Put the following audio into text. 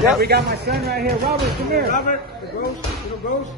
Yep. We got my son right here. Robert, come here. Robert, the ghost, little ghost.